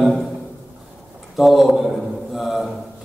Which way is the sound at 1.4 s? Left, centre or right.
Centre.